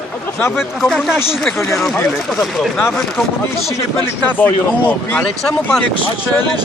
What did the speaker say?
Nawet komuniści tego nie robili. Nawet komuniści nie byli tacy głupi Ale czemu pan- i nie krzyczeli,